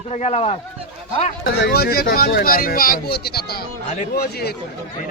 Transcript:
रोज एक माणूस मारीन वाघ होते का आता? रोज एक.